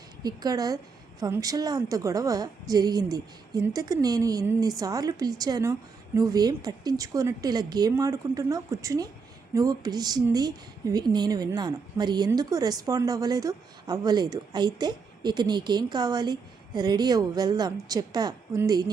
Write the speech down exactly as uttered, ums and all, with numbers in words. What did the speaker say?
ఇక్కడ ఫంక్షన్లో అంత గొడవ జరిగింది. ఇంతకు నేను ఎన్నిసార్లు పిలిచాను, నువ్వేం పట్టించుకోనట్టు ఇలా గేమ్ ఆడుకుంటున్నావు కూర్చుని. నువ్వు పిలిచింది నేను విన్నాను. మరి ఎందుకు రెస్పాండ్ అవ్వలేదు? అవ్వలేదు. అయితే ఇక నీకేం కావాలి? రెడీ అవ్వు, వెళ్దాం చెప్పా ఉంది.